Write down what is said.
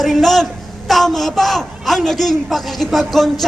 Rinland, tama ba ang naging pakikipagkontsa?